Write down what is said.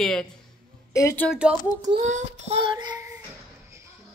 It's a double glove party.